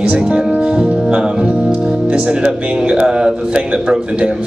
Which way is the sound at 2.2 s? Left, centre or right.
Centre.